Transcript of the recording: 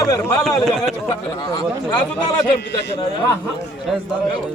Ver, mal al ya. Mazot alacağım giderken ya.